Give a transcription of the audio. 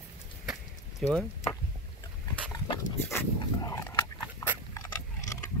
Do you want?